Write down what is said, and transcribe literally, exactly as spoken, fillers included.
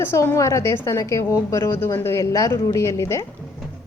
ಸೋಮವಾರ ದೇವಸ್ಥಾನಕ್ಕೆ ಹೋಗಿ ಬರೋದು ಒಂದು ಎಲ್ಲರೂ ರೂಢಿಯಲ್ಲಿದೆ.